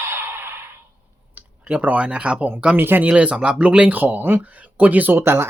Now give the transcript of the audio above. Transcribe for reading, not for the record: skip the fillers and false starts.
เรียบร้อยนะครับผมก็มีแค่นี้เลยสำหรับลูกเล่นของโกจิโซแต่ละ